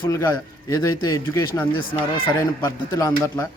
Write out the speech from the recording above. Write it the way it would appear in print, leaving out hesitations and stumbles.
ఫుల్గా ఏదైతే ఎడ్యుకేషన్ అందిస్తున్నారో సరైన పద్ధతిలో అందట్లా.